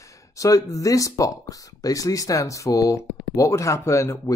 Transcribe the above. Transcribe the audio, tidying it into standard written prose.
So this box basically stands for what would happen